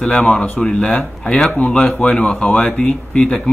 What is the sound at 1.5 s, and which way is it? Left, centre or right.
Speech, left.